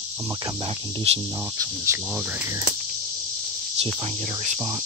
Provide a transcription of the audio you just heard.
I'm gonna come back and do some knocks on this log right here. See if I can get a response.